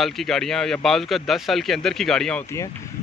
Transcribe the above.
की गाड़ियाँ या बाज़ का 10 साल के अंदर की गाड़ियाँ होती हैं।